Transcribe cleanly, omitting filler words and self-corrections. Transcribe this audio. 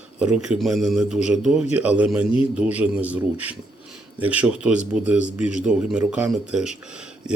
Руки в мене не дуже довгі, але мені дуже незручно. Якщо хтось буде з більш довгими руками, теж.